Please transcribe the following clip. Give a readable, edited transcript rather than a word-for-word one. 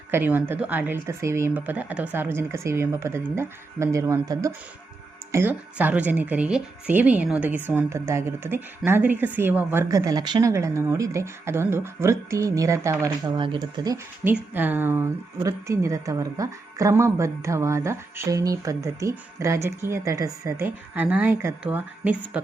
ಕರೆಯುವಂಥದ್ದು. ಆಡಳಿತ ಸೇವೆ ಎಂಬ ಪದ ಅಥವಾ ಸಾರ್ವಜನಿಕ ಸೇವೆ ಎಂಬ ಪದದಿಂದ ಬಂದಿರುವಂಥದ್ದು. ಇದು ಸಾರ್ವಜನಿಕರಿಗೆ ಸೇವೆಯನ್ನು ಒದಗಿಸುವಂಥದ್ದಾಗಿರುತ್ತದೆ. ನಾಗರಿಕ ಸೇವಾ ವರ್ಗದ ಲಕ್ಷಣಗಳನ್ನು ನೋಡಿದರೆ ಅದೊಂದು ವೃತ್ತಿ ನಿರತ ವರ್ಗವಾಗಿರುತ್ತದೆ. ವೃತ್ತಿ ನಿರತ ವರ್ಗ, ಕ್ರಮಬದ್ಧವಾದ ಶ್ರೇಣಿ ಪದ್ಧತಿ, ರಾಜಕೀಯ ತಟಸ್ಥತೆ, ಅನಾಯಕತ್ವ,.